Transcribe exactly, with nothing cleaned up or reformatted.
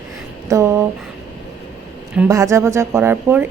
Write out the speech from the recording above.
তো ভাজা ভাজা করার পর।